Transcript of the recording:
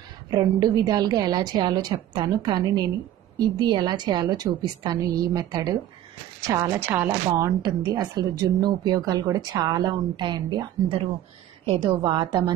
రెండు విధాలుగా ఎలా చేయాలో చెప్తాను, కానీ నేను ఇది ఎలా చేయాలో చూపిస్తాను. ఈ మెథడ్ చాలా చాలా బాగుంటుంది. అసలు జున్ను ఉపయోగాలు కూడా చాలా ఉంటాయండి. అందరూ ఏదో వాతం.